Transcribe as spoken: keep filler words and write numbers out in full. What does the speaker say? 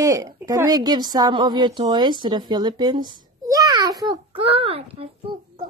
Can we give some of your toys to the Philippines? Yeah, I forgot. I forgot.